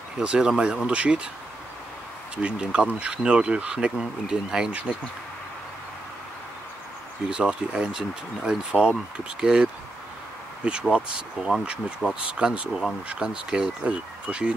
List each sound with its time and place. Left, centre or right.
0.2 s speech: centre
2.3 s speech: centre
7.2 s speech: centre